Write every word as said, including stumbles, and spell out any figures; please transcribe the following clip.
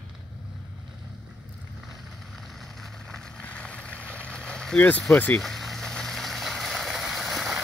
Look at this pussy.